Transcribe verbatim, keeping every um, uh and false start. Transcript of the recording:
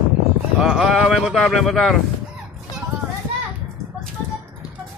Oh, oh, may motor, may motor.